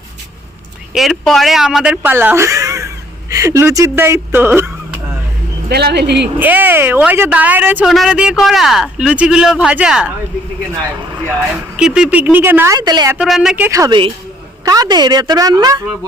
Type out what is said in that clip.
এরপরে আমাদের পালা, লুচির দায়িত্ব। বেলাবেলি। এ ওই যে দাঁড়ায় রয়েছে, ওনারা দিয়ে করা লুচিগুলো ভাজা। কি তুই পিকনিকে নাই? তাহলে এত রান্না কে খাবে? কাদের এত রান্না?